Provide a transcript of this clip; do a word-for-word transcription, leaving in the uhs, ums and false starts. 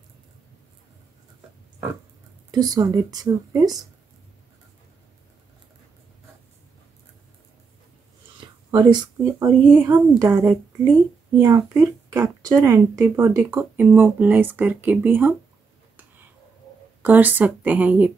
To solid surface. और इसकी और ये हम डायरेक्टली या फिर कैप्चर एंटीबॉडी को इमोबिलाइज करके भी हम कर सकते हैं ये।